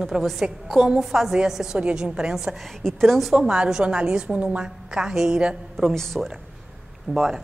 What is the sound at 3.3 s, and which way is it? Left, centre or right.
A woman's voice, centre.